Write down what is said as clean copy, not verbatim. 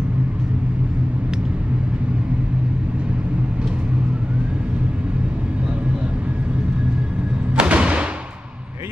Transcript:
There